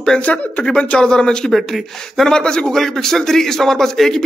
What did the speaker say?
65, तकरीबन 4000 mAh की battery. Then हमारे पास गूगल की पिक्सल 3, इसमें हमारे पास एक ही।